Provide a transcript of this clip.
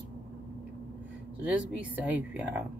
So just be safe, y'all.